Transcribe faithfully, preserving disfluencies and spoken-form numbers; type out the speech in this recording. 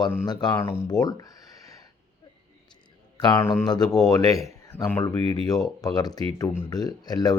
വന്ന് കാണുമ്പോൾ കാണുന്നത് പോലെ നമ്മൾ വീഡിയോ പകർത്തിയിട്ടുണ്ട്. എല്ലാവരും.